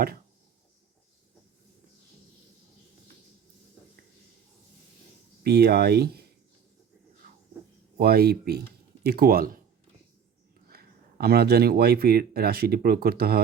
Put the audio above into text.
PI YP equal, আমরা জানি ওয়াইপির রাশিটি প্রয়োগ করতে হয়।